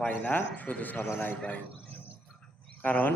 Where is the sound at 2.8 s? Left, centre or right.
Left.